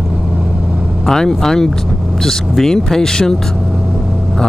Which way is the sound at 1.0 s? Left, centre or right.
Centre.